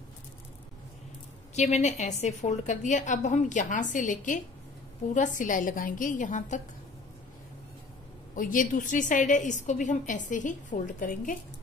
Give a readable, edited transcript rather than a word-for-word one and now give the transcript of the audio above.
ये मैंने ऐसे फोल्ड कर दिया। अब हम यहाँ से लेके पूरा सिलाई लगाएंगे यहाँ तक, और ये दूसरी साइड है, इसको भी हम ऐसे ही फोल्ड करेंगे।